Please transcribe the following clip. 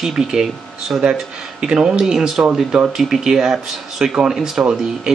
.tpk, so that you can only install the .tpk apps, so you can't install the